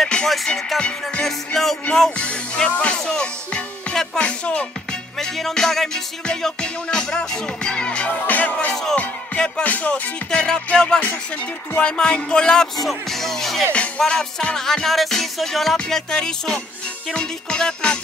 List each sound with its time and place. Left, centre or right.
0.0 s music: centre